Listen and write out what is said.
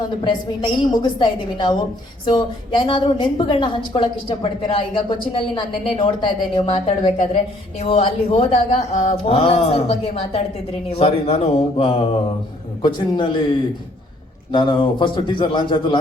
ಒಂದು press meet ಇಲ್ಲಿ ಮುಗಿಸ್ತಾ ಇದೀವಿ ನಾವು. ಸೊ ಏನಾದ್ರೂ ನೆನಪುಗಳನ್ನ ಹಂಚ್ಕೊಳಕ್ ಇಷ್ಟಪಡ್ತೀರಾ? ಈಗ ಕೊಚ್ಚಿನಲ್ಲಿ ನಾನು ನಿನ್ನೆ ನೋಡ್ತಾ ಇದ್ದೆ, ನೀವು ಮಾತಾಡ್ಬೇಕಾದ್ರೆ ನೀವು ಅಲ್ಲಿ ಹೋದಾಗ ಮೋಹನ್ ಲಾಲ್ ಸರ್ ಬಗ್ಗೆ ಮಾತಾಡ್ತಿದ್ರಿ ನೀವು. ಸಾರಿ, ನಾನು ಕೊಚ್ಚಿನಲ್ಲಿ ನಾನು first teaser launch ಆಯ್ತು.